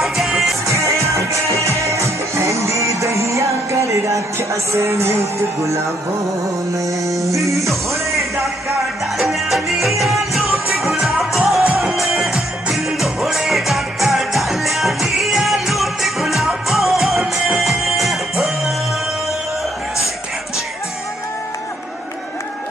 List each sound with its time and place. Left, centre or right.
0.7 s music: right
6.7 s music: right
9.2 s music: centre